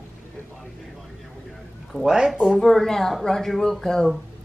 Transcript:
What? Over and out, Roger Wilco.